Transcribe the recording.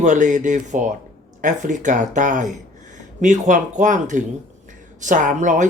วาเลเดฟอร์ด แอฟริกาใต้ มีความกว้างถึง